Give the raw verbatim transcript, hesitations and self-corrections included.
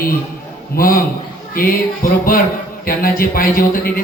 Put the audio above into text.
मग ते बरोबर त्यांना जे पाहिजे होतं ते.